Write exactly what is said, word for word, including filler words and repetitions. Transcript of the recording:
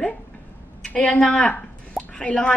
Ayan na nga. Kailangan.